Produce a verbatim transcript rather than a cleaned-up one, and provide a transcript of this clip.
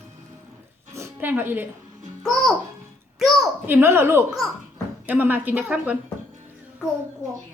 แพงเขาอีเลย Go. Go. อิ่มแล้วเหรอลูก เดี๋ยวมามากินจะข้ามก่อน Go. Go.